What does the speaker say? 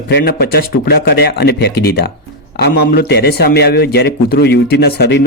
ગર્લફ્રેન્ડના 50 ટુકડા કર્યા અને ફેંકી દીધા. આ મામલો ત્યારે સામે આવ્યો જ્યારે કૂતરો યુવતીના શરીરનો